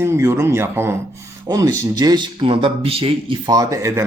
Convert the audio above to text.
Yorum yapamam. Onun için C şıkkında da bir şey ifade edemem.